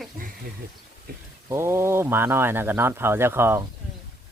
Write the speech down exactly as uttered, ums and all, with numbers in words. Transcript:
โอ้หมาน้อยนะก็นอนเผาเจ้าของ อืม